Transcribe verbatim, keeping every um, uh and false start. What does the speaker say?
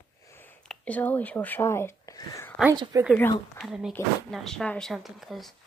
It's always so shy. I need to figure out how to make it like not shy or something, 'cause.